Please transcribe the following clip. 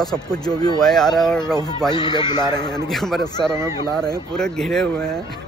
सब कुछ जो भी हुआ है यार। और रऊफ भाई मुझे बुला रहे हैं, यानी कि हमारे सर हमें बुला रहे हैं, पूरे घिरे हुए हैं।